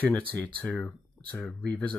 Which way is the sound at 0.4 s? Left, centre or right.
Centre.